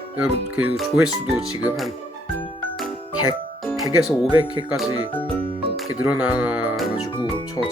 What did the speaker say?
여러분, 그 조회수도 지금 한 100에서 500회까지 이렇게 늘어나가지고 저.